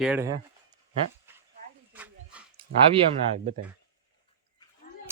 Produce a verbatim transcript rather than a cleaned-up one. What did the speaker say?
કેળ હે. હે, આવી હમણાં બતાવી.